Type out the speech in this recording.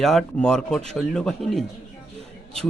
বিরাট মর্কট সৈন্যবাহিনী।